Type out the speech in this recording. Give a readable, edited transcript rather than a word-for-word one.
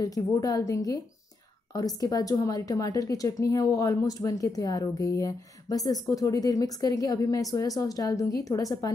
की वो डाल देंगे। और उसके बाद जो हमारी टमाटर की चटनी है वो ऑलमोस्ट बन के तैयार हो गई है। बस इसको थोड़ी देर मिक्स करेंगे। अभी मैं सोया सॉस डाल दूंगी, थोड़ा सा पानी।